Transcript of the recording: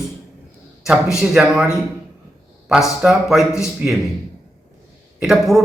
26শে জানুয়ারি 5টা 35 PM। এটা পুরো।